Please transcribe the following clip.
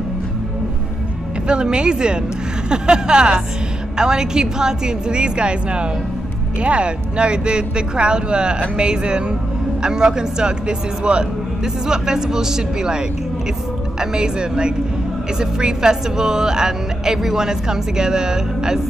I feel amazing. I want to keep partying to these guys now. Yeah, no, the crowd were amazing. And Rockenstock, this is what festivals should be like. It's amazing. Like, it's a free festival and everyone has come together as